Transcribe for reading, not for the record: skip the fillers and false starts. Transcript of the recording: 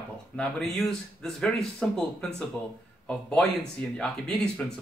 Now I'm going to use this very simple principle of buoyancy and the Archimedes principle.